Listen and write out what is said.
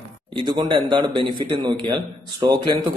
ഇതുകൊണ്ട് എന്താണ് ബെനിഫിറ്റ് എന്ന് നോക്കിയാൽ സ്ട്രോക്ക് ലെങ്ത്.